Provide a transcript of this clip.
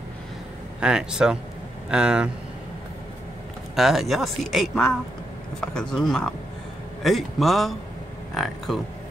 Alright, so, y'all see 8 Mile? If I could zoom out. 8 Mile. Alright, cool.